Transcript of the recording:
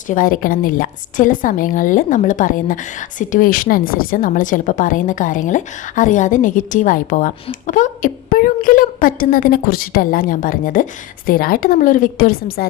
പോസിറ്റീവായിരിക്കണം എന്നില്ല. ചില സമയങ്ങളിൽ നമ്മൾ പറയുന്ന സിറ്റുവേഷൻ അനുസരിച്ച് നമ്മൾ ചിലപ്പോൾ പറയുന്ന കാര്യങ്ങൾ അറിയാതെ നെഗറ്റീവായി പോവാം. അപ്പോൾ എപ്പോഴെങ്കിലും പറ്റുന്നതിനെ കുറിച്ചിട്ടല്ല ഞാൻ പറഞ്ഞത്. സ്ഥിരമായിട്ട് നമ്മളൊരു വ്യക്തിയോട് സംസാരിച്ച്.